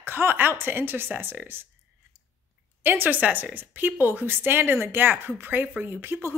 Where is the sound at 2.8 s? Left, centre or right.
Right.